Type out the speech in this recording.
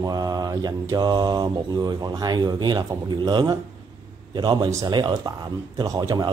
dành cho một người hoặc là hai người, nghĩa là phòng một giường lớn á. Do đó mình sẽ lấy ở tạm, tức là họ cho mình ở.